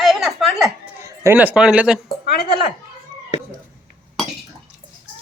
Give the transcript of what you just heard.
અવિનાશ, પાણી લે. અવિનાશ, પાણી લેતો. પાણી તો લે.